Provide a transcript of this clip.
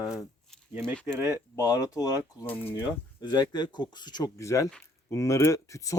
Yemeklere baharat olarak kullanılıyor. Özellikle kokusu çok güzel. Bunları tütsü